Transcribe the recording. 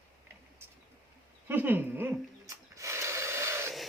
อื้อหือ